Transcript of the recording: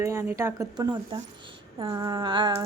आणि टाकत पण होता.